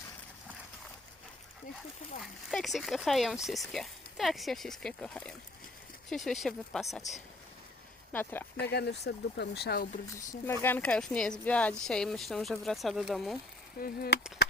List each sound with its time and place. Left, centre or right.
2.2 s speech: centre
8.6 s speech: left
10.2 s speech: centre
13.7 s speech: left